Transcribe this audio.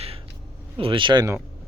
Ну, звичайно.